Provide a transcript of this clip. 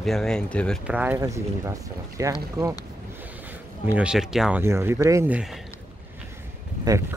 Ovviamente per privacy, quindi passano a fianco, almeno cerchiamo di non riprendere. Ecco.